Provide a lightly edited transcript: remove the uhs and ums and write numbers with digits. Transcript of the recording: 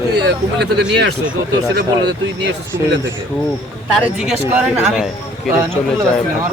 কুমিল্লা থেকে নিয়ে আসছো, তো সেটা বললো যে তুই নিয়ে আসছিস কুমিল্লা থেকে। সুখ তারে জিজ্ঞেস করেন, আমি কেড়ে চলে যায়। আমার।